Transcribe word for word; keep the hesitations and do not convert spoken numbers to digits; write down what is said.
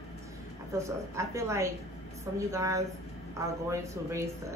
I feel so, I feel like some of you guys are going to race.